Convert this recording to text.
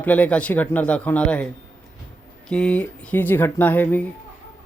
आपल्याला एक अशी घटना दाखवणार आहे की ही जी घटना आहे मी.